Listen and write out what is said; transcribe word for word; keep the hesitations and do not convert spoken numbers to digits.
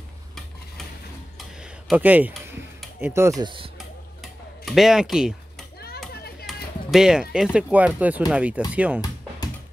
Ok, entonces, vean aquí. Vean, este cuarto es una habitación.